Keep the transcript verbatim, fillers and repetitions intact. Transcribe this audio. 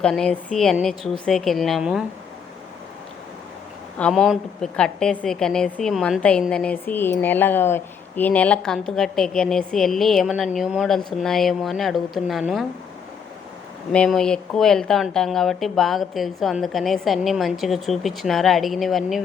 అనేసి అన్నీ చూసేకి వెళ్ళినాము. అమౌంట్ కట్టేసేకనేసి మంత్ అయిందనేసి ఈ నెల ఈ నెల కంతు కట్టేకనేసి వెళ్ళి ఏమన్నా న్యూ మోడల్స్ ఉన్నాయేమో అని అడుగుతున్నాను. మేము ఎక్కువ వెళ్తూ ఉంటాం కాబట్టి బాగా తెలుసు, అందుకనేసి అన్నీ మంచిగా చూపించినారు అడిగినవన్నీ.